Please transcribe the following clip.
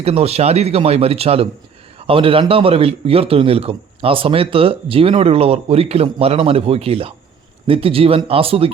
ശാരീരികമായി മരിച്ചാലും അവന്റെ രണ്ടാം വരവിൽ ഉയർത്തെഴുന്നേൽക്കും. ആ സമയത്ത് ജീവനോടെയുള്ളവർ ഒരിക്കലും മരണം അനുഭവിക്കുകയില്ല. നിത്യജീവൻ ആസ്വദിക്കും.